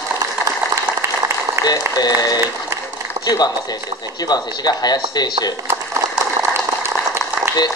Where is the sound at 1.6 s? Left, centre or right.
Left.